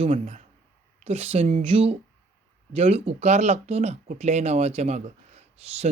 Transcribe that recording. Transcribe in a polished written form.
म्हणणार. तर संजू ज्यावेळी उकार लागतो ना कुठल्याही नावाच्या मागं.